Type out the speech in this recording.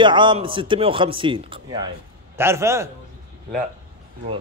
عام 650. يعني تعرفه؟ لا.